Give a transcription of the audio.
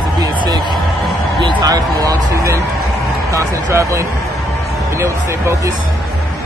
Being sick, being tired from a long season, constant traveling, being able to stay focused.